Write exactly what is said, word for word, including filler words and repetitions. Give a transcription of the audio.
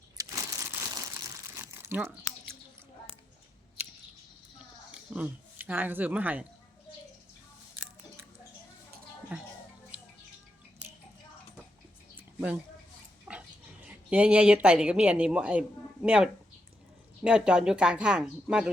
เนาะ อืมหาก็ซื้อมาให้ เบิ่ง เงี้ยเงี้ยอยึดไตนี่ก็มีอันนี้ไอ้แมว แมวจรอยู่กลางทางมาดู